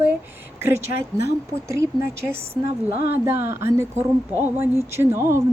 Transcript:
Кричать: нам потрібна чесна влада, а не корумповані чиновники.